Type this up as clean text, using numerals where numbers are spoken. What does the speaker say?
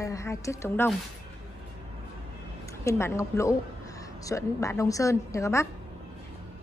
Hai chiếc trống đồng phiên bản Ngọc Lũ chuẩn bản Đông Sơn nha các bác.